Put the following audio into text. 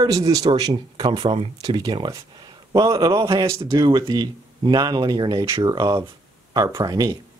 Where does the distortion come from to begin with? Well, it all has to do with the nonlinear nature of R prime E.